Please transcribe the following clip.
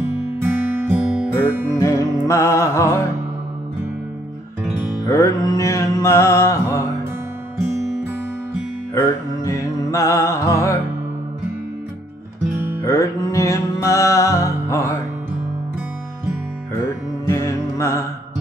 Hurting in my heart, hurting in my heart, hurting in my heart, hurting in my heart, hurting in my.